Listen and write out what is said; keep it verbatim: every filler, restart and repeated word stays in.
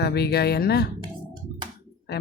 Bigayan na.